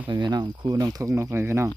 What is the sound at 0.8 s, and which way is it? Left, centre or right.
Speech, right.